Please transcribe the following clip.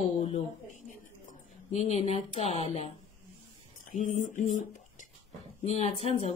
Ngingenacala. Ngingathanda.